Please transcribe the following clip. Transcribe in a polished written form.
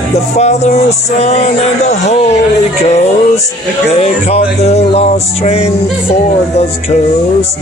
The Father, Son, and the Holy Ghost, they caught the lost train for the coast.